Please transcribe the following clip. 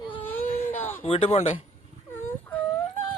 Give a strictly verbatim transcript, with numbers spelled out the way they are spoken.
വീട്ടിൽ പോണ്ടേ?